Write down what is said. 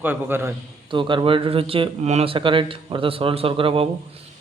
কয় প্রকার হয়? তো কার্বোহাইড্রেট হচ্ছে মনোস্যাকারাইড, অর্থাৎ সরল শর্করা পাবো।